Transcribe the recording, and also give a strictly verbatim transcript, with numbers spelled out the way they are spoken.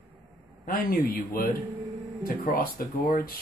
I knew you would. To cross the gorge.